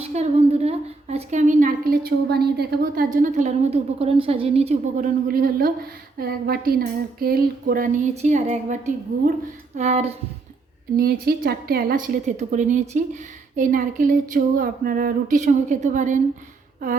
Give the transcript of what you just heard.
নমস্কার বন্ধুরা, আজকে আমি নারকেলের ছৌ বানিয়ে দেখাবো। তার জন্য থালার মধ্যে উপকরণ সাজিয়ে নিয়েছি। উপকরণগুলি হলো এক বাটি নারকেল কোড়া নিয়েছি, আর এক বাটি গুড়, আর নিয়েছি 4টে এলাচ শিলে থেতো করে নিয়েছি। এই নারকেলের ছৌ আপনারা রুটির সঙ্গে খেতে পারেন। আর